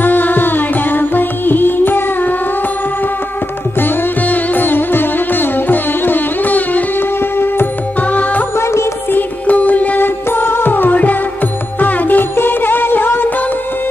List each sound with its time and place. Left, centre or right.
0.0 s carnatic music: left
3.8 s music: left
8.1 s music: left
9.5 s music: left